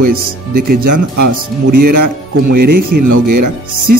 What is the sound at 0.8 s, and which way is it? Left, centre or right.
Speech, right.